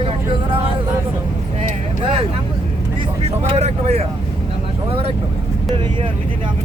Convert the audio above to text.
সবাই একটা ভাইয়া, সবাই একটা।